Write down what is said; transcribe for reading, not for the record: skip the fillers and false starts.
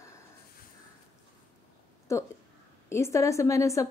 तो इस तरह से मैंने सब।